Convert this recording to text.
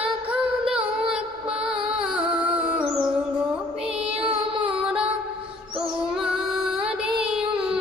দেখা দাও একবার, গো প্রিয় মোরা তোমারি।